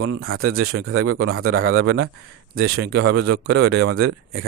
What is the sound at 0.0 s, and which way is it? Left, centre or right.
Speech, right.